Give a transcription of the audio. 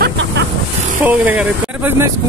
ठोक देगा। मेरे पास ना।